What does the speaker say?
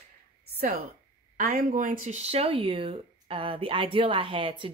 So I am going to show you the ideal I had to